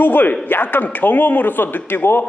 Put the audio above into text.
지옥을 약간 경험으로서 느끼고.